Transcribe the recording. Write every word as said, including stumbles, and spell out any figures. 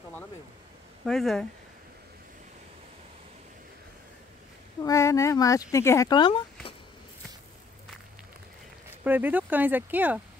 Estão lá na mesma. Pois é. É, né? Mas tem quem reclama. Proibido cães aqui, ó.